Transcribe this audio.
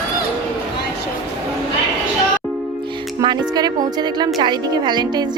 মানি স্কোয়ারে পৌঁছে দেখলাম চারিদিকে ভ্যালেন্টাইন্স।